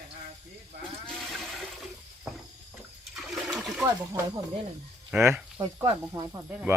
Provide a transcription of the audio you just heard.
สิก้อยบักหอยพร้อมได้เลยนะ ฮะ ข้อยก้อยบักหอยพร้อมได้เลย